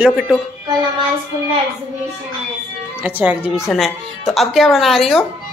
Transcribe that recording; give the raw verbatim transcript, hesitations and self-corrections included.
लो किट्टू। कल हमारे स्कूल में एग्जीबिशन है। अच्छा एग्जीबिशन है, तो अब क्या बना रही हो?